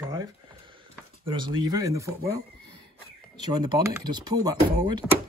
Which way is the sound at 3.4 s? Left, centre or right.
Centre.